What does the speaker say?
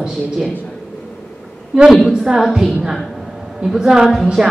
邪见，因为你不知道要停啊，你不知道要停下。